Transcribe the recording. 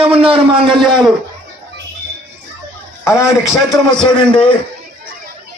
ఉన్నారు మాంగళ్యాలు. అలాంటి క్షేత్రము చూడండి.